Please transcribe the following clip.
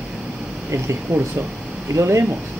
el discurso y lo leemos.